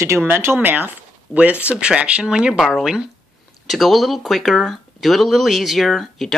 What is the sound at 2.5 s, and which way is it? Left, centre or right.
Speech, centre.